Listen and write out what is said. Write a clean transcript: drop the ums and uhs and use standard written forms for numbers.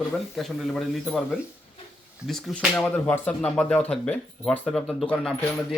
করবেন, cash on delivery নিতে পারবেন। ডিসক্রিপশনে আমাদের হোয়াটসঅ্যাপ নাম্বার দেওয়া থাকবে, হোয়াটসঅ্যাপে আপনার দোকানের নাম ঠিকানা দিয়ে।